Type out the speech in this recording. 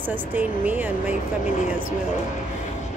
Sustain me and my family as well.